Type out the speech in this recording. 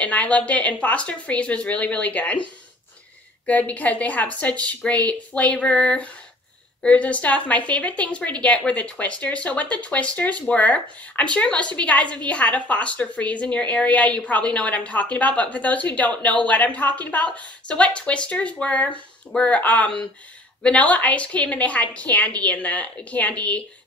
And I loved it. And Foster Freeze was really, really good. Good because they have such great flavor and stuff. My favorite things were to get were the Twisters. So what the Twisters were, I'm sure most of you guys, if you had a Foster Freeze in your area, you probably know what I'm talking about. But for those who don't know what I'm talking about, so what Twisters were vanilla ice cream, and they had candy in the candy.